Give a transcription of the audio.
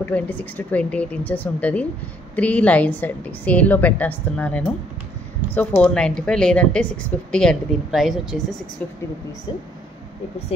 26 to 28 inches ఉంటుంది. 3 lines అండి. సేల్లో పెట్టేస్తున్నా నేను. సో 495 లేదంటే 650 అండి. దీని ప్రైస్ వచ్చేసి 650 రూపీస్. ఇప్పుడు.